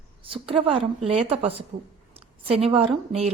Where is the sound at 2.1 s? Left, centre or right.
Right.